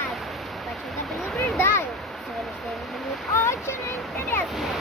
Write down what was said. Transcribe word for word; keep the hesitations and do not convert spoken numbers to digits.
Почему-то предупреждаю, сегодня серия будет очень интересная.